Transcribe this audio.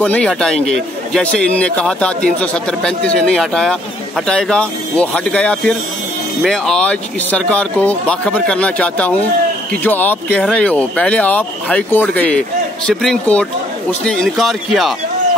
को नहीं हटाएंगे। जैसे इनने कहा था 370 35 से नहीं हटाएगा, वो हट गया। फिर मैं आज इस सरकार को बाखबर करना चाहता हूँ कि जो आप कह रहे हो, पहले आप हाई कोर्ट गए, सुप्रीम कोर्ट उसने इनकार किया।